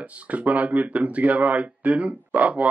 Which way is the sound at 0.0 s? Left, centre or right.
Right.